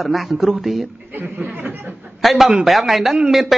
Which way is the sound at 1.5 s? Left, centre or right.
Right.